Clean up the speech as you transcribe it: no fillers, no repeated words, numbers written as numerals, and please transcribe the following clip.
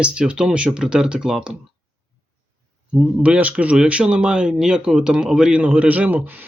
В тому, щоб протерти клапан. Бо я ж кажу, якщо немає ніякого там аварійного режиму,